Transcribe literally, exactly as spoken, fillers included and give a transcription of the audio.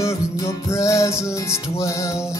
In your presence dwell.